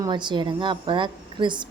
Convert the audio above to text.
வச்சு எடுங்க. அப்போ தான்.